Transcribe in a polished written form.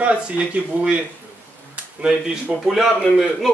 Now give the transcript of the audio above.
Які були найбільш популярними. Ну,